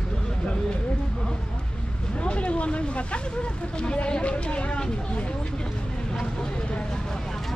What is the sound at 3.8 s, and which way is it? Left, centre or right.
Speech, left.